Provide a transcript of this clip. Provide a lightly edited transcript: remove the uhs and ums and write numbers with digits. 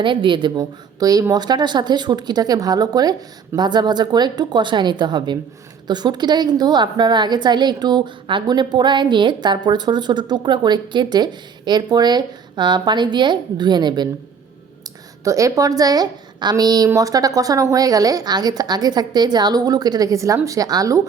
দিয়ে দেব। তো এই মশলাটার সাথে শুটকিটাকে ভালো করে ভাজা ভাজা করে একটু কষায় নিতে হবে। তো শুটকিটাকে কিন্তু আপনারা আগে চাইলে একটু আগুনে পোড়ায় নিয়ে তারপরে ছোট ছোট টুকরা করে কেটে এরপরে পানি দিয়ে ধুয়ে নেবেন। তো এই পর্যায়ে আমি মশলাটা কষানো হয়ে গেলে আগে আগে থাকতে যে আলুগুলো কেটে রেখেছিলাম সে আলু।